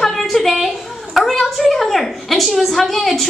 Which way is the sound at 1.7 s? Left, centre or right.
Centre.